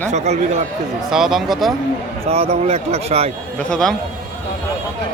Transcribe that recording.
সকাল বিকাল 8 কেজি। চাওয়া দাম কত? চাওয়া দাম হলো 1,60,000। বেচা দাম?